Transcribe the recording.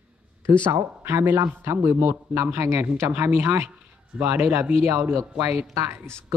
Thứ sáu 25 tháng 11 năm 2022. Và đây là video được quay tại cơ.